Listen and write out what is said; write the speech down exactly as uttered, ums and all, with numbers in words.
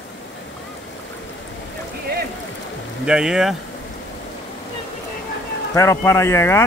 De ahí es. Pero para llegar.